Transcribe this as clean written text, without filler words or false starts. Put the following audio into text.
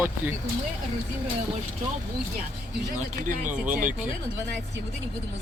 Яку ми розігруємо щобудня. І вже за На кліми великі. 15 хвилин о 12 годині будемо.